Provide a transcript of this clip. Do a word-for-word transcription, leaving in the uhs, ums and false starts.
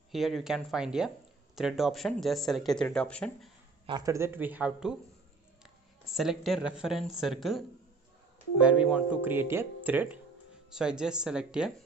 Here you can find a thread option. Just select a thread option. After that we have to select a reference circle where we want to create a thread. So I just select a